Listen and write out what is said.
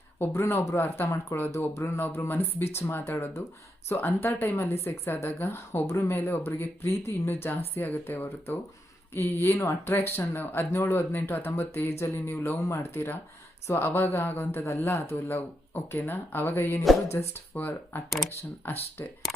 ಒಬ್ರನ್ನ ಒಬ್ರು ಅರ್ಥ ಮಾಡ್ಕೊಳ್ಳೋದು, ಒಬ್ರನ್ನ ಒಬ್ರು ಮನಸ್ಸು ಬಿಚ್ಚಿ ಮಾತಾಡೋದು. ಸೊ ಅಂಥ ಟೈಮಲ್ಲಿ ಸೆಕ್ಸ್ ಆದಾಗ ಒಬ್ರ ಮೇಲೆ ಒಬ್ರಿಗೆ ಪ್ರೀತಿ ಇನ್ನೂ ಜಾಸ್ತಿ ಆಗುತ್ತೆ ಹೊರತು, ಈ ಏನು ಅಟ್ರಾಕ್ಷನ್ 17, 18, 19 ಏಜಲ್ಲಿ ನೀವು ಲವ್ ಮಾಡ್ತೀರಾ, ಸೊ ಅವಾಗ ಆಗೋವಂಥದ್ದಲ್ಲ ಅದು ಲವ್, ಓಕೆನಾ? ಅವಾಗ ಏನಿದ್ರು just for attraction ಅಷ್ಟೇ.